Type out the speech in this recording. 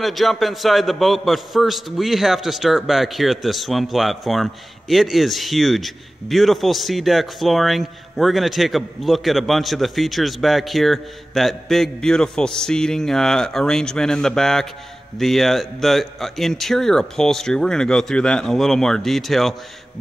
Going to jump inside the boat, but first we have to start back here at this swim platform. It is huge. Beautiful SeaDek flooring. We're going to take a look at a bunch of the features back here. That big, beautiful seating arrangement in the back. The interior upholstery, we're going to go through that in a little more detail.